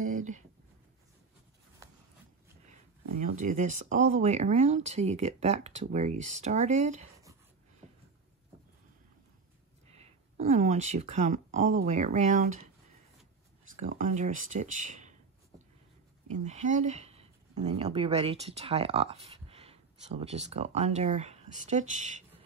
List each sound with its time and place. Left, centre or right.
0.1 s a sound: right
3.2 s speech: right
9.8 s speech: right
13.7 s speech: right
16.4 s speech: right